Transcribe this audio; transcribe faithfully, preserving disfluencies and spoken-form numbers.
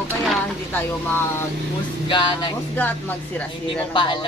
Kaya hindi tayo mag Husga, nag- husga at magsira-sira ng Hindi mo pa alam.